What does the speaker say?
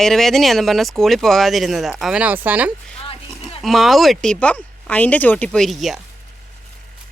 വയറുവേദനയാന്ന് പറഞ്ഞ സ്കൂളിൽ പോകാതിരുന്നതാ. അവൻ അവസാനം മാവ് വെട്ടിയപ്പം അതിന്റെ ചോട്ടിപ്പോയിരിക്കുക.